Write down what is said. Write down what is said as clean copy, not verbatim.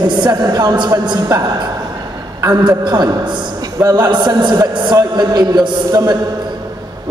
£7.20 back and a pint. Well, that sense of excitement in your stomach.